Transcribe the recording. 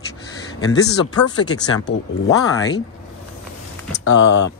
And this is a perfect example why.